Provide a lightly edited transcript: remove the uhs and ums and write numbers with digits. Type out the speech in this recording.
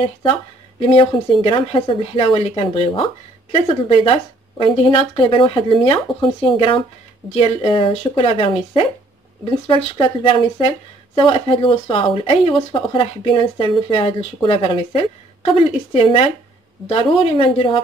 حتى ل 150 غرام حسب الحلاوة اللي كنبغيوها. 3 البيضات، وعندي هنا تقريبا واحد 150 غرام ديال chocolat vermicelle. بالنسبة للشوكولاته ال vermicelle سواء في هذه الوصفة أو لأي وصفه أخرى حبينا نستعملوا فيها هذا ال chocolat vermicelle، قبل الاستعمال ضروري ما نديروها.